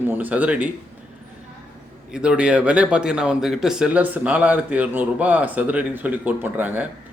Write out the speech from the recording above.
சதுரடி. இதோடைய விலையை பார்த்தீங்கன்னா வந்துக்கிட்டு செல்லர்ஸ் 4200 ரூபா சதுரடின்னு சொல்லி கோட் பண்ணுறாங்க.